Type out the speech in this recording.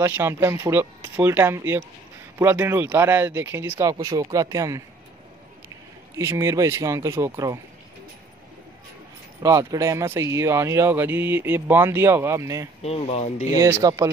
शाम time full time ये पूरा दिन रुलता रहा है। देखें जिसका आपको शौक कराते हैं हम। शमीर भाई इसकी आंख का शौक कराओ। रात का टाइम है, सही है, आ नहीं रहा होगा जी। ये बांध दिया होगा हमने, बांध दिया। ये इसका।